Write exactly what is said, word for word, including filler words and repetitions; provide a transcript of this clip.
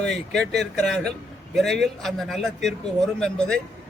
கேட்டிருக்கிறார்கள். விரைவில் அந்த நல்ல தீர்ப்பு வரும் என்பதை.